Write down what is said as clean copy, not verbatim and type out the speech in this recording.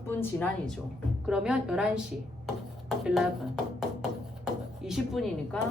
분 지난이죠. 그러면 11시 11 20분이니까.